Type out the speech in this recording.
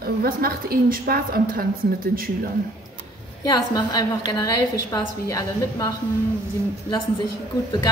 Was macht Ihnen Spaß am Tanzen mit den Schülern? Ja, es macht einfach generell viel Spaß, wie alle mitmachen. Sie lassen sich gut begeistern.